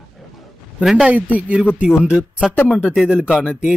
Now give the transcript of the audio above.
2021 சட்டமன்ற தேர்தலுக்கான தேதி.